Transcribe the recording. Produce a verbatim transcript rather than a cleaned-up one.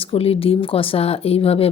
কলি ডিম কষা এইভাবে।